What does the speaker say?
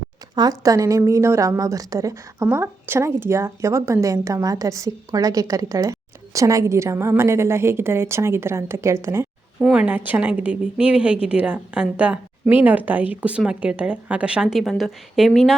ಆಗ್ತಾನೇ ಮೀನವ್ರ ಅಮ್ಮ ಬರ್ತಾರೆ. ಅಮ್ಮ ಚೆನ್ನಾಗಿದೆಯಾ, ಯಾವಾಗ ಬಂದೆ ಅಂತ ಮಾತಾಡಿಸಿ ಒಳಗೆ ಕರೀತಾಳೆ. ಚೆನ್ನಾಗಿದ್ದೀರಮ್ಮ, ಮನೇಲೆಲ್ಲ ಹೇಗಿದ್ದಾರೆ, ಚೆನ್ನಾಗಿದ್ದಾರಾ ಅಂತ ಕೇಳ್ತಾನೆ. ಹ್ಞೂ ಅಣ್ಣ ಚೆನ್ನಾಗಿದ್ದೀವಿ, ನೀವು ಹೇಗಿದ್ದೀರಾ ಅಂತ ಮೀನವ್ರ ತಾಯಿ ಕುಸುಮ ಕೇಳ್ತಾಳೆ. ಆಗ ಶಾಂತಿ ಬಂದು, ಏ ಮೀನಾ.